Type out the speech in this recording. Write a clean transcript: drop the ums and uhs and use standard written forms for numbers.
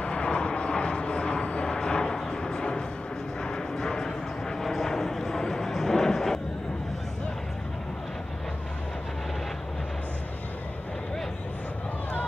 (no speech)